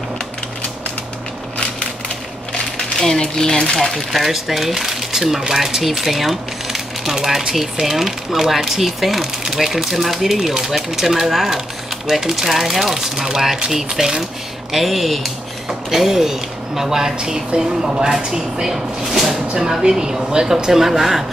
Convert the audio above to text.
And again, happy Thursday to my YT fam, my YT fam, my YT fam. Welcome to my video. Welcome to my live. Welcome to our house, my YT fam. Hey, hey, my YT fam, my YT fam. Welcome to my video. Welcome to my live.